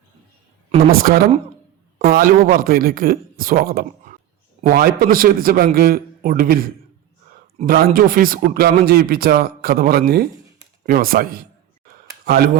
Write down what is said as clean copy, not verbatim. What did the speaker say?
നമസ്കാരം, ആലുവ വാർത്തയിലേക്ക് സ്വാഗതം. വായ്പ നിഷേധിച്ച ബാങ്ക് ഒടുവിൽ ബ്രാഞ്ച് ഓഫീസ് ഉദ്ഘാടനം ചെയ്യിപ്പിച്ച കഥ പറഞ്ഞ് വ്യവസായി. ആലുവ.